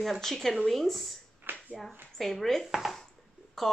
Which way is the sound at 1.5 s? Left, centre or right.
Right.